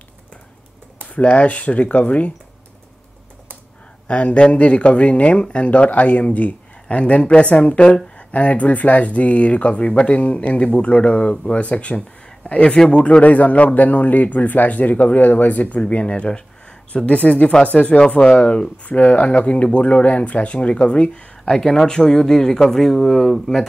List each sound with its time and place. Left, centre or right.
1.0 s speech: left
4.1 s speech: left
17.6 s speech: left
17.9 s speech: centre
21.5 s speech: centre